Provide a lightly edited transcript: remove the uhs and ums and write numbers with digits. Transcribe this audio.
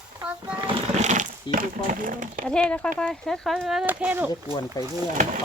สีค่อยๆ เอาเทแล้วค่อยๆ ค่อยๆ เทลูก จะกวนไปเรื่อย